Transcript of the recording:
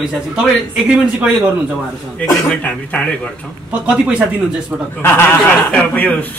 भइसकेको छ। तपाईँ एग्रिमेन्ट चाहिँ कहिले गर्नुहुन्छ उहाँहरूसँग? एग्रिमेन्ट हामी चाँडै गर्छौँ। कति पैसा दिनुहुन्छ यसपटक? अब यो।